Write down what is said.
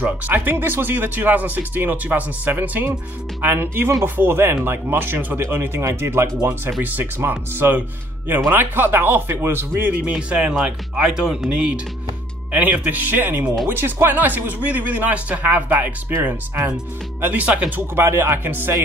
Drugs. I think this was either 2016 or 2017, and even before then, like, mushrooms were the only thing I did like once every 6 months. So, you know, when I cut that off, it was really me saying like, I don't need any of this shit anymore, which is quite nice. It was really, really nice to have that experience, and at least I can talk about it. I can say,